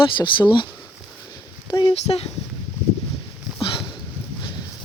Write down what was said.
В село. Та і все.